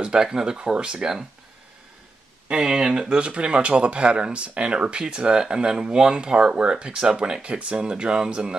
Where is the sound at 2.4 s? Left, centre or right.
Centre.